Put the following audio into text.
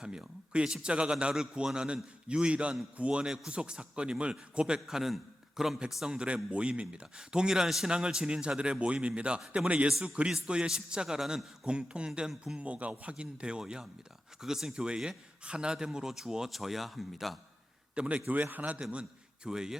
그의 십자가가 나를 구원하는 유일한 구원의 구속 사건임을 고백하는 그런 백성들의 모임입니다. 동일한 신앙을 지닌 자들의 모임입니다. 때문에 예수 그리스도의 십자가라는 공통된 분모가 확인되어야 합니다. 그것은 교회의 하나됨으로 주어져야 합니다. 때문에 교회 하나됨은 교회의